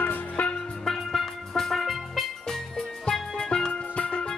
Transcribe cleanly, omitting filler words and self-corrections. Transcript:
(no speech)